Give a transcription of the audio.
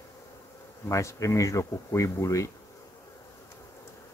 Mai spre mijlocul cuibului.